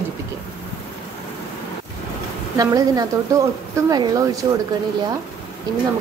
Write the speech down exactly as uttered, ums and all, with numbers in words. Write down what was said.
യോജിപ്പിക്കുക. നമ്മൾ ഇതിനകത്തോട്ട് ഒട്ടും വെള്ളം ഒഴിച്ച് കൊടുക്കണില്ല. ഇനി നമുക്ക്.